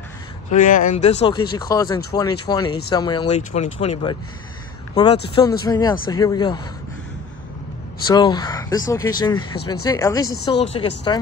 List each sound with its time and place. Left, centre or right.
0.5 s speech: left
8.1 s speech: centre
10.2 s speech: left